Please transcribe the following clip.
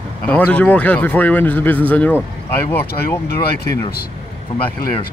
And what did you work at before you went into the business on your own? I opened the dry cleaners for McAleer's.